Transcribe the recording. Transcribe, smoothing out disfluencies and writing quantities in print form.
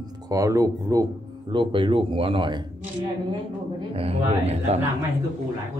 ขอลูบไปลูบหัวหน่อย รูปไปลูบ เพราะว่า รูปให้ตั้ม ร่างไม้ให้คือปูหลายคน